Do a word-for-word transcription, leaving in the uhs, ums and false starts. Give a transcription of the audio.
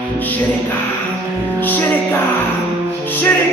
Shirika, Shirika, Shirika.